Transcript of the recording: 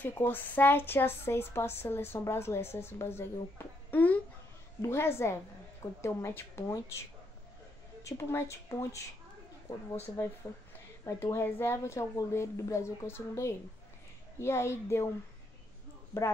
Ficou 7-6 para a seleção brasileira. A seleção brasileira ganhou por 1 do reserva. Quando tem o match point. Tipo match point. Quando você vai ter o reserva, que é o goleiro do Brasil, que é o segundo ele. E aí deu.